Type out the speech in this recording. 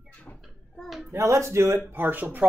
Now let's do it partial